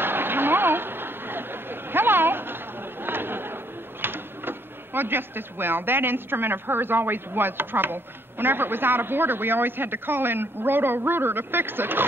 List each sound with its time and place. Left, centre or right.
0.0 s chatter: right
4.0 s speech: right